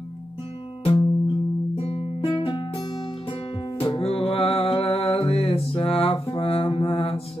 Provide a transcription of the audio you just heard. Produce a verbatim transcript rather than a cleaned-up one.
Through all of this, I find myself.